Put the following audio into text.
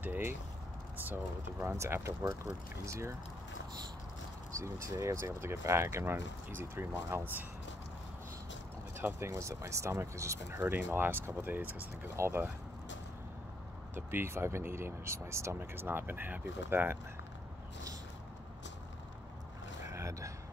Day, so the runs after work were easier. So even today I was able to get back and run easy 3 miles. Only tough thing was that my stomach has just been hurting the last couple of days because I think of all the beef I've been eating, and just my stomach has not been happy with that. I've had